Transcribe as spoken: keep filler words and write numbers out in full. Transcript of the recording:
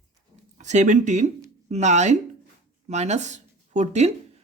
Seventeen nine minus fourteen.